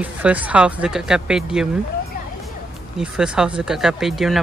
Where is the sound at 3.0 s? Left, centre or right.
Centre.